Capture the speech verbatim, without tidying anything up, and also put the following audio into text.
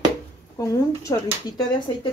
Con un chorritito de aceite.